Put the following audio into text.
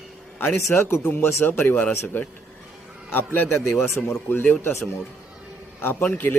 आणि सहकुटुंब सहपरिवारासकट आपल्या त्या देवासमोर, कुलदेवतासमोर आपण केले.